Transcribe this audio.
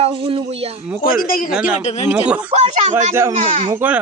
হুনু বইয়া। মুখর, না, না, মুখর, আচ্ছা, মুখর।